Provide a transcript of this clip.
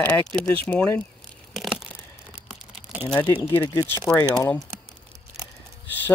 Active this morning, and I didn't get a good spray on them. So.